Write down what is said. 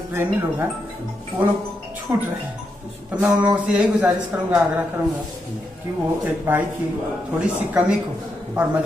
प्रेमी लोग हैं वो लोग छूट रहे हैं। तो मैं उन लोगों से यही गुजारिश करूंगा, आग्रह करूंगा कि वो एक भाई की थोड़ी सी कमी को और।